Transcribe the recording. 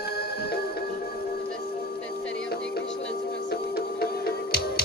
To je seriózně, když lezu na svůj.